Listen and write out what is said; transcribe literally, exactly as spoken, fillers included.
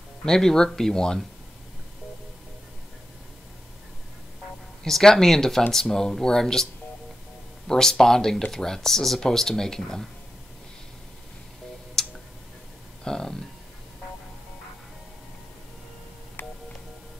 Maybe rook b one. He's got me in defense mode where I'm just responding to threats as opposed to making them. Um,